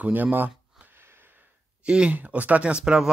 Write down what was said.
Nie ma. I ostatnia sprawa.